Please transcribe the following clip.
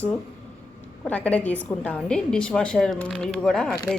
కూడా అక్కడే తీసుకుంటామండి. డిష్ వాషర్ ఇవి కూడా అక్కడే.